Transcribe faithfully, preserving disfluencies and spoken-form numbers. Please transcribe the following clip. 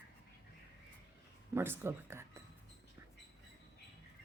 ಮಡಿಸ್ಕೋಬೇಕಾಗ್ತದೆ.